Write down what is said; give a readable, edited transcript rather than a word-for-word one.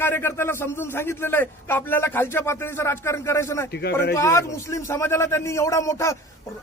कार्यकर्त्याला समजून सांगितलेलं आहे की आपल्याला खालच्या पातळीचं राजकारण करायचं नाही, परंतु आज मुस्लिम समाजाला त्यांनी एवढा मोठा.